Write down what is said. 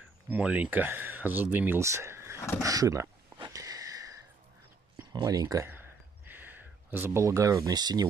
Маленько задымилась шина. Маленько с благородной синевой.